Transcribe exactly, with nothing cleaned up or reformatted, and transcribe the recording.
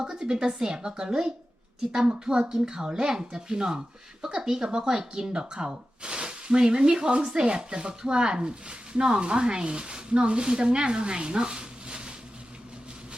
ก็จะเป็นตาแสบว่าก็เลยที่ตำบักทั่วกินข้าวแลงจ้ะพี่น้อง ปกติก็บ่ค่อยกินดอกข้าว มื้อนี้มันมีของแสบแต่บักทั่วอั่นน้องเอาให้น้องอยู่ที่ทำงานเอาให้เนาะ